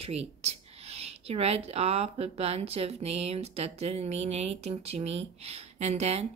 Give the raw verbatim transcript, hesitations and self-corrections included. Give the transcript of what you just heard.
Street. He read off a bunch of names that didn't mean anything to me, and then.